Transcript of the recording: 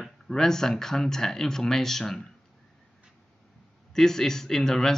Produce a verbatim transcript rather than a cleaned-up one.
Ransom contact information. This is in the ransom.